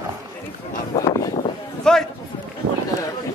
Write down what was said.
Fight!